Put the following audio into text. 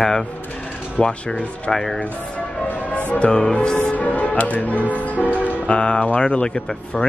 Have washers, dryers, stoves, ovens. I wanted to look at the furniture.